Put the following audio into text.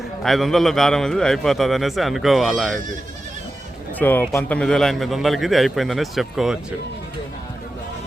500లో బేరం అనేది అయిపోతుంది అనేసి అనుకోవాలా ఇది. సో 19,800కి ఇది అయిపోయింది అనేసి చెప్పుకోవచ్చు.